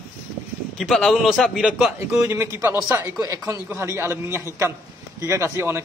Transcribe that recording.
Kipas laun rosak bila kuat, ikut dia punya kipas rosak, ikut aircon, ikut hari ada minyak hitam. Kita kasih orang.